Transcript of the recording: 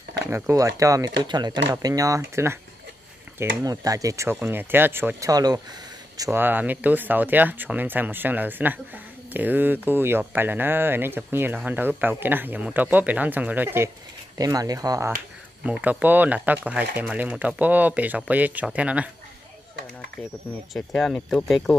Nkawd kuj coj me tub Choj lawv tuaj nrog peb nyob xwb na. Ces mus tas ces tshuav kuv niam thiab tshuav Choj los, tshuav me tub Xauv thiab tshuav me ntxhais Mus Seej lawv xwb na. Ces wb kuj yuav pais lawm na, nej cov phooj ywg los ho nrog wb pais ua ke na, yuav mus rau puag pem hlob Ntxoog nkawd zos ces peb mam li ho mus rau puag nram toj ko hais ces mam li mus rau puag pem zos Pob Zeb Tsov thiab no na. No ces kuv tus niam tsev thiab me tub peb kuj.